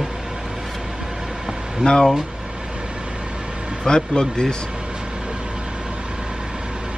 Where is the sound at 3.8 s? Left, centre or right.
Left.